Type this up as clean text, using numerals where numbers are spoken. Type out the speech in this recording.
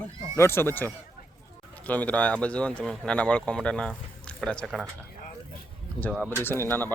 150 બચ્ચો. જો મિત્રો, આ બાજુ જુઓ ને તમે, નાના બાળકો માટેના કપડાં છે ઘણા. જો આ બધું છે ને નાના.